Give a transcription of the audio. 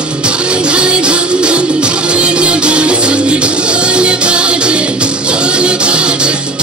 धाय धाय धम धम धाय नगाड़ संग ढोल बाजे, ढोल बाजे।